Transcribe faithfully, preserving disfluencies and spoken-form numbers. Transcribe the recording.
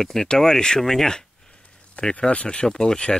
Товарищ у меня прекрасно все получается.